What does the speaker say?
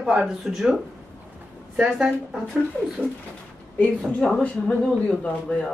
Yapardı sucuğu? Sen hatırlıyor musun? Ev sucuğu ama şahane oluyordu abla ya.